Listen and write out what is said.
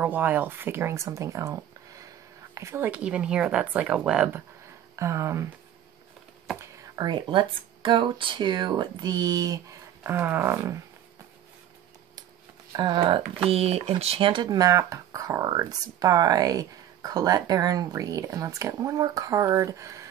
A while figuring something out. I feel like even here that's like a web. All right, let's go to the Enchanted Map cards by Colette Baron Reid, and let's get one more card.